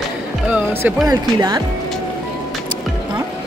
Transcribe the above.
Se puede alquilar. ¿Ah?